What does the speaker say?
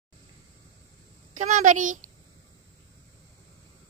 Come on, buddy.